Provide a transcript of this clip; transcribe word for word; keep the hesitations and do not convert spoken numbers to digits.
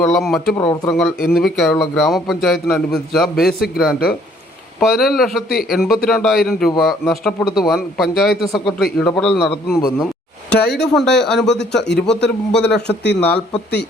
വെള്ളം, മറ്റ് പ്രവർത്തനങ്ങൾ എന്നിവയ്ക്കായുള്ള ഗ്രാമപഞ്ചായത്തിന് അനുവദിച്ച ബേസിക് ഗ്രാന്റ് പതിനേഴ് ലക്ഷത്തി എൺപത്തിരണ്ടായിരം രൂപ നഷ്ടപ്പെടുത്തുവാൻ പഞ്ചായത്ത് സെക്രട്ടറി ഇടപെടൽ നടത്തുന്നുവെന്നും ടൈഡ് ഫണ്ട് അനുവദിച്ച ഇരുപത്തൊമ്പത് ലക്ഷത്തി നാൽപ്പത്തി.